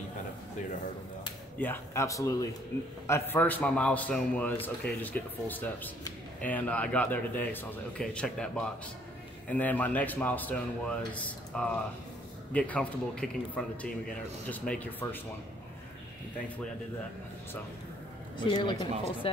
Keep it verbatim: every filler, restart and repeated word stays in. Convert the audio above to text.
You kind of cleared a hurdle now. Yeah, absolutely. At first, my milestone was, okay, just get the full steps. And uh, I got there today, so I was like, okay, check that box. And then my next milestone was uh, get comfortable kicking in front of the team again, or just make your first one. And thankfully, I did that. So, So you're looking at full steps.